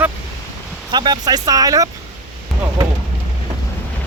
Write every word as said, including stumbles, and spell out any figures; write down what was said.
ครับ ขับแบบสายๆเลยครับ โอ้โห